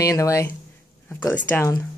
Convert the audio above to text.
Me in the way. I've got this down.